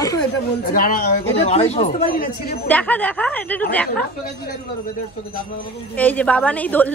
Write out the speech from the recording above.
এটা বলছে। এটা তুই বুঝতে পারবি না, ছিঁড়ে। দেখা দেখা, এটা একটু দেখা। এই যে বাবা নেই দোল।